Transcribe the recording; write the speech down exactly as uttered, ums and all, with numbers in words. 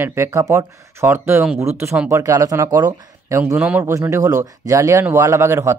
প্রেক্ষাপট, শর্ত এবং গুরুত্ব সম্পর্কে আলোচনা করো। এবং দু নম্বর প্রশ্নটি হলো, জালিয়ানওয়ালাবাগের হত্যা।